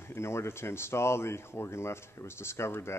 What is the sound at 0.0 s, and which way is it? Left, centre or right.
Speech, left.